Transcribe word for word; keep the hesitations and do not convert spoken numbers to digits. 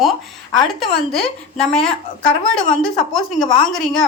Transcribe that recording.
அடுத்து வந்து நம்ம கருவாடு வந்து சப்போஸ் நீங்கள் வாங்குறீங்க.